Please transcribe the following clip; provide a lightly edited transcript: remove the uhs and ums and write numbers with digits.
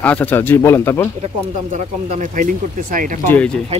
আচ্ছা আচ্ছা, জি বলেন। তারপর এটা কম দাম, যারা কম দামে ফাইলিং করতে চায়, এটা জি।